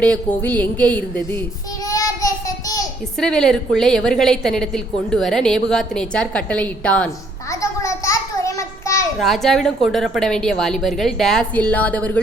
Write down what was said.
கோவில் எங்கே இருந்தது? சீனார் தேசத்தில். இஸ்ரவேலருக்குள்ளே எவர்களை தன்னிடத்தில் கொண்டு வர நேபுகாத்நேச்சார் கட்டளையிட்டான்? ராஜகுலத்தார் துறைமக்கள். ராஜாவிடம் கொண்டு வரப்பட வேண்டிய வாலிபர்கள் டேஸ் இல்லாதவர்களும்.